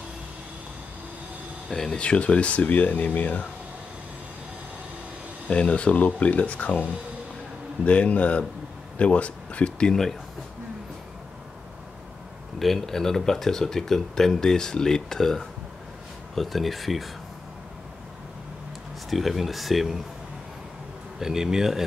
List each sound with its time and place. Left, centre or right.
1.7 s speech: centre; by 3.4 s left
5.5 s speech: left
12.5 s speech: centre
19.0 s speech: centre
21.2 s speech: centre